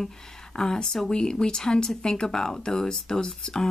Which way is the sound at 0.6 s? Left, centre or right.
Left.